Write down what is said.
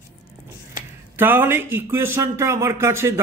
তাহলে ইকুয়েশনটা আমার কাছে।